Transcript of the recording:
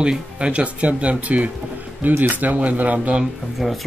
I just kept them to do this demo, and when I'm done, I'm gonna throw.